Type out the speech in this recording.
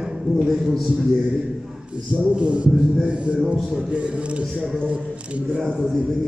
Uno dei consiglieri. Il saluto del presidente nostro che non è stato in grado di venire.